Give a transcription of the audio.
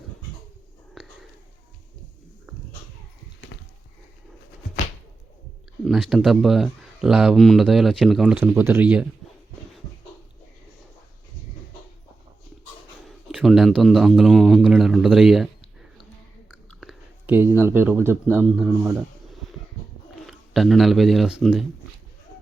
నష్టం తప్ప లాభం ఉండదు. ఇలా చిన్న కౌంట్లో చనిపోతే రొయ్య. చూడండి ఎంత ఉందో, అంగుళం అంగుళం ఉంటుంది రొయ్య. కేజీ 40 రూపాయలు చెప్తుంది అమ్ముతున్నారు అనమాట. టన్ను 45,000 వస్తుంది.